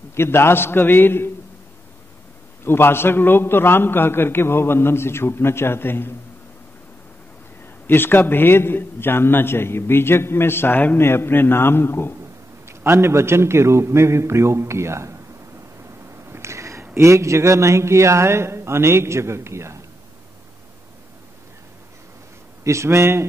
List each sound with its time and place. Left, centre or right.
0.1 s a man's voice: left
2.6 s a man's voice: left
7.8 s a man's voice: left
12.6 s a man's voice: right
16.3 s a sound: right
16.9 s a man's voice: right
22.6 s a man's voice: right